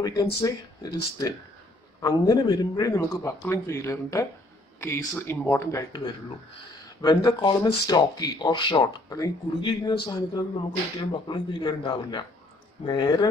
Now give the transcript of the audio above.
We can say it is thin. അങ്ങനെ വരുമ്പോഴേ നമുക്ക് ബക്ലിംഗ് ഫെയിലിയറിന്റെ കേസ് ഇമ്പോർട്ടന്റ് ആയിട്ട് വരുള്ളൂ. When the column is stocky or short, അല്ലെങ്കിൽ കുറുകിയിരിക്കുന്ന സാധനത്തിനകത്ത് നമുക്ക് ഒരിക്കലും ബക്ലിംഗ് ഫെയിലിയർ ഉണ്ടാവില്ല. നേരെ.